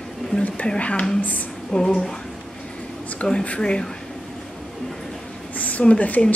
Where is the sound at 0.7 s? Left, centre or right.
Left.